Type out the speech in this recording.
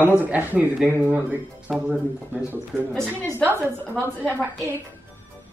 Kan dat ook echt niet. Ik denk, ik snap altijd niet dat mensen dat kunnen. Misschien is dat het, want zeg maar ik...